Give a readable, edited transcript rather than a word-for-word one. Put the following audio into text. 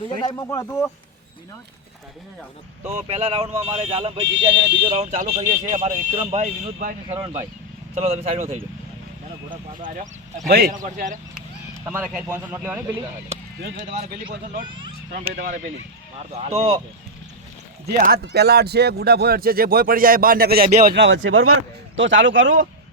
બીજા ટાઈમમાં કોણ હતું? તો પહેલા રાઉન્ડમાં અમારે જાલમભાઈ જીત્યા છે અને બીજો રાઉન્ડ ચાલુ કરીએ છીએ અમારે વિક્રમભાઈ, વિનોદભાઈ અને શ્રવણભાઈ. ચલો, તમે સાઈડમાં થઈ જાઓ. ભાઈ, તમારે ખેંચ 500 નોટ લેવાની પેલી. વિનોદભાઈ, તમારે પેલી 500 નોટ. શ્રવણભાઈ, તમારે પેલી. તો જે હાથ પહેલા અડશે, ગુડા ભોય અડશે, જે ભોય પડી જાય બહાર નીકળી જાય, બે વચના વધશે, બરોબર? તો ચાલુ કરું.